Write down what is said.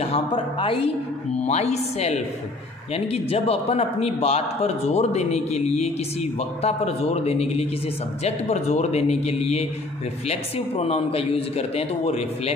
यहाँ पर आई my self, यानी कि जब अपन अपनी बात पर जोर देने के लिए, किसी वक्ता पर जोर देने के लिए, किसी सब्जेक्ट पर जोर देने के लिए रिफ्लेक्सिव प्रोनाउन का यूज करते हैं तो वो।